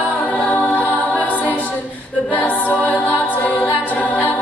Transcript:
Conversation, the best soy latte that you've ever.